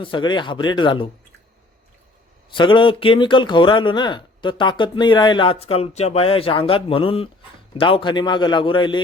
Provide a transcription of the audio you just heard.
सगळे हाबरेट झालो. सगळं केमिकल खाऊ राहिलो ना, तर ताकद नाही राहिलं आजकालच्या बायाच्या अंगात, म्हणून दवाखाने मागं लागू राहिले.